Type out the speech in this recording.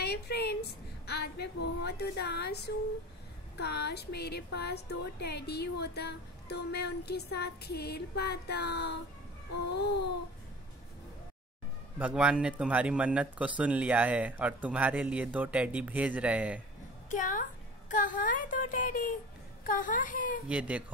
Hi friends, आज मैं बहुत उदास हूँ। काश मेरे पास दो टेडी होता तो मैं उनके साथ खेल पाता। ओ भगवान ने तुम्हारी मन्नत को सुन लिया है और तुम्हारे लिए दो टेडी भेज रहे हैं। क्या? कहाँ है दो टेडी? कहाँ है? ये देखो।